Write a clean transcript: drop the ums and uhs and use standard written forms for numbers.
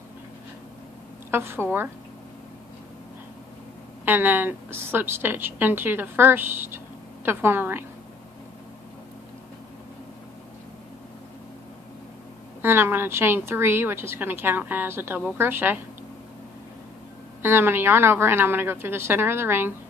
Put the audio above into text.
of 4, and then slip stitch into the first to form a ring. And then I'm going to chain 3, which is going to count as a double crochet. And then I'm going to yarn over and I'm going to go through the center of the ring.